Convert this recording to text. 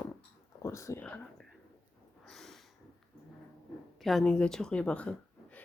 Korusun yarabbim. Kendinize çok iyi bakın.